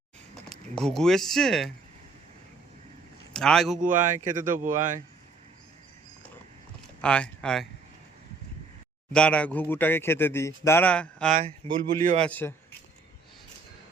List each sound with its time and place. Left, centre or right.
0.8 s speech: centre
3.3 s speech: centre
3.8 s speech: right
7.0 s speech: centre
9.1 s speech: centre
11.6 s speech: right
12.2 s speech: centre